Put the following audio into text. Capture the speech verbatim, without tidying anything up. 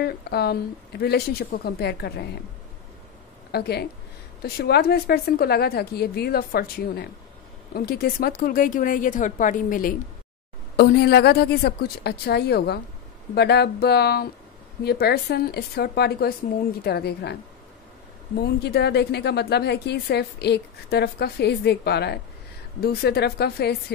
Relationship को compare कर रहे हैं। ओके, तो शुरुआत में इस पर्सन को लगा था कि ये व्हील ऑफ फॉर्च्यून है, उनकी किस्मत खुल गई कि उन्हें ये थर्ड पार्टी मिली। उन्हें लगा था कि सब कुछ अच्छा ही होगा, बट अब ये पर्सन इस थर्ड पार्टी को इस मून की तरह देख रहा है। मून की तरह देखने का मतलब है कि सिर्फ एक तरफ का फेस देख पा रहा है, दूसरे तरफ का फेस।